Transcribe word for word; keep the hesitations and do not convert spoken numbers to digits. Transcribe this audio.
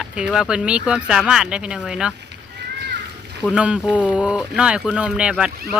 ถือว่าเพิ่นมีความสามารถได้พี่น้องเอ้ยเนาะ ผู้นมผู้น้อยผู้นมเนี่ยบัดบ่